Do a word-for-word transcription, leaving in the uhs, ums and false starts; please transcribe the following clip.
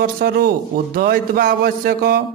ବର୍ଷରୁ ଉର୍ଦ୍ଧ୍ୱ ହୋଇଥିବା ଆବଶ୍ୟକ।